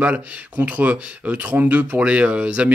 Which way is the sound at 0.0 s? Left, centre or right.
Right.